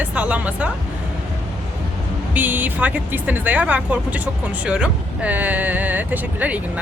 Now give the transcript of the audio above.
Sallanmasa. Bir fark ettiyseniz eğer ben korkunca çok konuşuyorum. Teşekkürler, iyi günler.